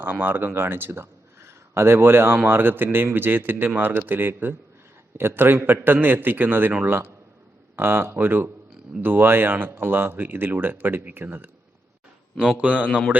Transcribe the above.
ആ മാർഗം കാണിച്ചുതാ. അതേപോലെ ആ മാർഗത്തിന്റെയും വിജയത്തിന്റെ മാർഗത്തിലേക്ക് എത്രയും പെട്ടെന്ന് എത്തിക്കുന്നതിനുള്ള ആ ഒരു ദുആയാണ് അള്ളാഹു ഇതിലൂടെ പഠിപ്പിക്കുന്നത്. നോക്കുക, നമ്മുടെ.